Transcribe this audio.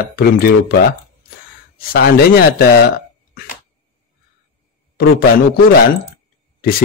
Belum dirubah. Seandainya ada perubahan ukuran, di